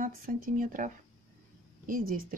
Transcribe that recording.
Сантиметров. И здесь.